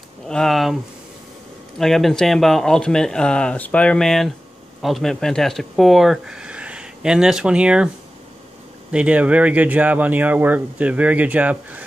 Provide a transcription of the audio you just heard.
Like I've been saying about Ultimate Spider-Man, Ultimate Fantastic Four, and this one here, they did a very good job on the artwork. Did a very good job.